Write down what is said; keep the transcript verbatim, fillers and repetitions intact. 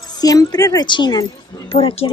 Siempre rechinan. Por aquí.